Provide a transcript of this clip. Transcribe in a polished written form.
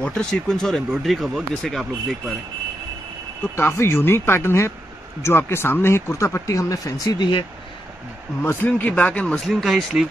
Water sequence और embroidery का work, जैसे कि आप लोग देख पा रहे हैं। तो काफ़ी यूनिक पैटर्न है जो आपके सामने है। कुर्ता पट्टी हमने फैंसी दी है, मसलिन की back and muslin का ही स्लीव।